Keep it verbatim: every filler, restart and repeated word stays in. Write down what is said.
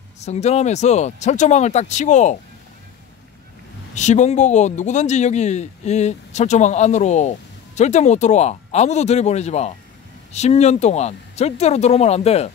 성전암에서 철조망을 딱 치고 시봉 보고 누구든지 여기 이 철조망 안으로 절대 못 들어와. 아무도 들여보내지 마. 십 년 동안 절대로 들어오면 안 돼.